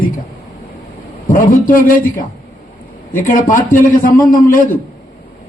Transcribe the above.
ప్రభుత్వ వేదిక, ఇక్కడ పార్టీలకు సంబంధం లేదు.